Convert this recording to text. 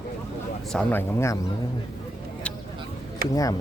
สาวหน่อยงามๆ คืองาม